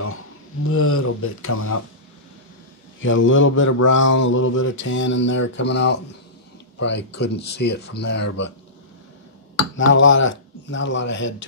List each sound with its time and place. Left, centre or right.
0.7 s speech: left
3.0 s speech: left
10.0 s speech: left